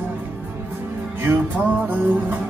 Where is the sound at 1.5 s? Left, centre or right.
Right.